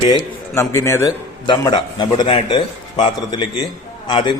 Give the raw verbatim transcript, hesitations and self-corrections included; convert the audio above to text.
നമുക്കിനി അത് ദമ്മിടാം. ദമ്മിടാനായിട്ട് പാത്രത്തിലേക്ക് ആദ്യം.